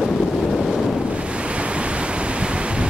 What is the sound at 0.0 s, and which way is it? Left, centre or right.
Boat, centre.